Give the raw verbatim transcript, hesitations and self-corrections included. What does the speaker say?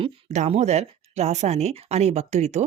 దామోదర్ రాసానే అనే భక్తుడితో.